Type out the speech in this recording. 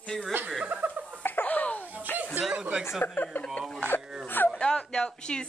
Hey, River. Does that look like something your mom would wear or what? Oh, no, she's